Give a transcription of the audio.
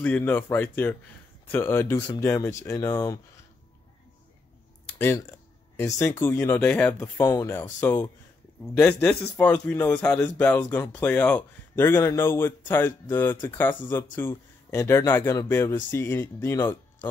Enough right there to do some damage. And Senku, you know, they have the phone now. So that's as far as we know is how this battle's gonna play out. They're gonna know what type the Tsukasa's up to, and they're not gonna be able to see any, you know,